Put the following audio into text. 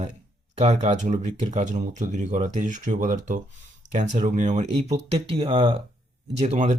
কার কাজ হলো, বৃক্কের কাজ হলো মূত্র তৈরি করা, তেজস্ক্রিয় পদার্থ, ক্যান্সার রোগ নিরাময়, এই প্রত্যেকটি যে তোমাদের।